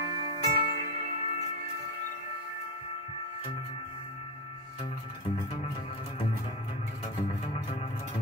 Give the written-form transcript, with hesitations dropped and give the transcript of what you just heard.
(no speech)